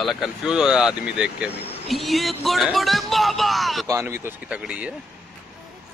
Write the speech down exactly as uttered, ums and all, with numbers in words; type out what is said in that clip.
साला कंफ्यूज हो रहा आदमी देख के अभी। ये गड़बड़ है बाबा। दुकान भी तो उसकी तगड़ी है।